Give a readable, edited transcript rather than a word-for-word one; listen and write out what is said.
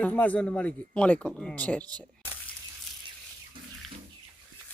மாதம் ஒன்று முளைக்கும். முளைக்கும். சரி சரி.